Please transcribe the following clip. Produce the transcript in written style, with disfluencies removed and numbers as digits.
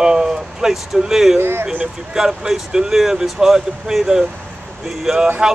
A place to live, and if you've got a place to live, it's hard to pay the house.